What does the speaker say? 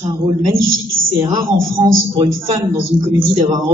Un rôle magnifique, c'est rare en France pour une femme dans une comédie d'avoir un